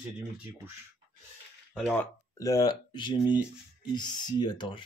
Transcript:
C'est du multicouche. Alors là, j'ai mis ici, attends, je